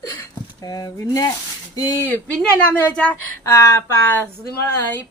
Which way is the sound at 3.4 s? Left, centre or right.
Left.